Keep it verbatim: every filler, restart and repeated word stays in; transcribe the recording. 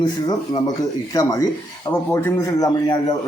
മിശ്രിതം നമുക്ക് ഇട്ടാൽ മതി. അപ്പോൾ പോട്ടിംഗ് മിശ്രിതം നമ്മൾ ഞാൻ.